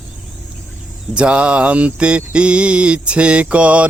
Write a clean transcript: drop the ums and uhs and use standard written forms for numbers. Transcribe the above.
জানতে ইচ্ছে করে।